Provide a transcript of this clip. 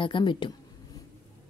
പറ്റും.